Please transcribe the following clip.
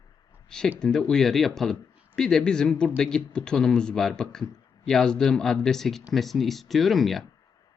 Şeklinde uyarı yapalım. Bir de bizim burada git butonumuz var. Bakın, yazdığım adrese gitmesini istiyorum ya.